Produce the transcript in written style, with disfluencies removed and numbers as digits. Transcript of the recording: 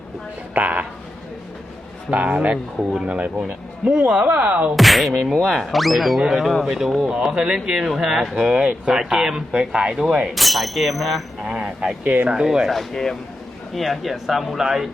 Star Raccoon อะไรพวกเนี้ย มั่วเปล่า เฮ้ยไม่มั่ว เขาดู ไปดู หนัง ไปดูไปดู อ๋อเคยเล่นเกมอยู่ใช่ไหม เคย ขายเกม เคยขายด้วย ขายเกมใช่ไหม ขายเกมด้วย สายเกมเนี่ยเขียนซามูไร